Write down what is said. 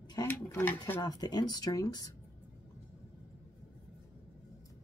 Okay, I'm going to cut off the end strings.